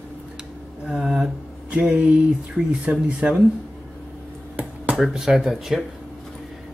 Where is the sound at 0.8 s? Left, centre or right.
Centre.